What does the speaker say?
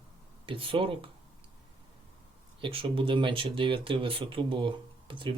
під 40. Якщо буде менше 9 висоту, бо потрібно.